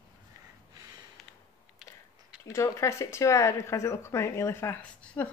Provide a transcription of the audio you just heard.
You don't press it too hard because it'll come out really fast.